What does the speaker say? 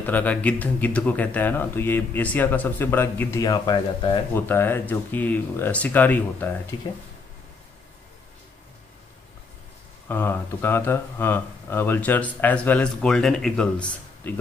तरह का गिद्ध, गिद्ध को कहते हैं ना, तो ये एशिया का सबसे बड़ा गिद्ध यहाँ पाया जाता है, होता है, जो कि शिकारी होता है, ठीक है। हाँ, तो कहाँ था, हाँ, vultures as well as golden eagles.